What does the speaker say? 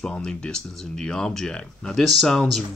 Corresponding distance in the object. Now this sounds